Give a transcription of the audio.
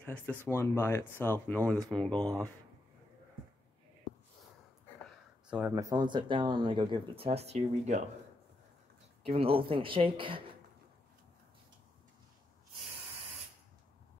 Test this one by itself, and only this one will go off. So I have my phone set down, I'm gonna go give it a test. Here we go. Giving the little thing a shake.